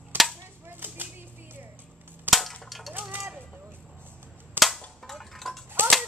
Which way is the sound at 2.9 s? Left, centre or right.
Right.